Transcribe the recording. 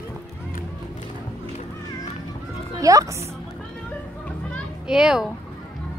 Yucks! Ew.